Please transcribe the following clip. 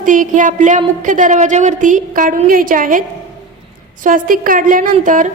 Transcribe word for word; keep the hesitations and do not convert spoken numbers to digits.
हे आपल्या मुख्य दरवाजावरती काढून घ्यायचे आहेत. स्वास्तिक काढल्यानंतर.